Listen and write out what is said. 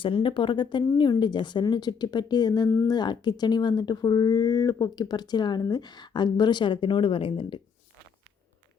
ജസലിന്റെ പുറകെ തന്നെയുണ്ട്. ജസലിനെ ചുറ്റിപ്പറ്റി നിന്ന് കിച്ചണിൽ വന്നിട്ട് ഫുള്ള് പൊക്കിപ്പറിച്ചിലാണെന്ന് അക്ബർ ശരത്തിനോട് പറയുന്നുണ്ട്.